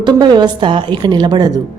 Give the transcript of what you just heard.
కుటుంబ వ్యవస్థ ఇక నిలబడదు.